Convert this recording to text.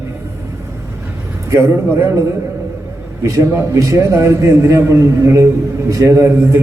എനിക്ക് അവരോട് പറയാനുള്ളത്, വിഷയദാരിദ്ര്യം എന്തിനാ നിങ്ങൾ വിഷയദാരിദ്ര്യത്തിൽ?